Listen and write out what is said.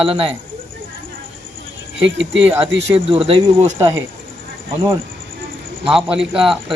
आलं नाही. हे किती अतिशय दुर्दैवी गोष्ट आहे. म्हणून महापालिका.